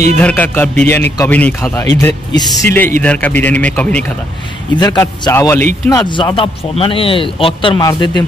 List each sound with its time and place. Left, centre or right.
0.2 s a man's voice: centre
4.7 s a man's voice: centre